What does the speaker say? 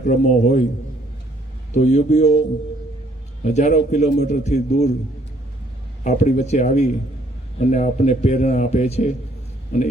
કાર્યક્રમો હોય તો યોગીઓ હજારો કિલોમીટરથી દૂર આપણી વચ્ચે આવી અને આપણને પ્રેરણા આપે છે. અને